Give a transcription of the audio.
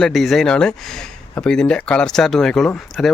ഡിസൈനാണ്. അപ്പോൾ ഇതിന്റെ കളർ ചാർട്ട് നോക്കിക്കോളൂ. അതേ.